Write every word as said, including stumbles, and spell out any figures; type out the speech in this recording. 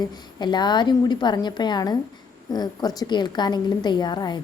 എല്ലാവരും കൂടി പറഞ്ഞപ്പോഴാണ് കുറച്ച് കേൾക്കാനെങ്കിലും തയ്യാറായത്.